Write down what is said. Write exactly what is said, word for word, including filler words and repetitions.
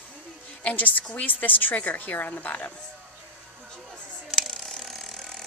And just squeeze this trigger here on the bottom.